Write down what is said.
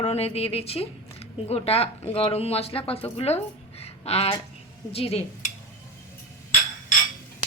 ফোড়নে দিয়ে দিচ্ছি গোটা গরম মশলা কতগুলো আর জিরে।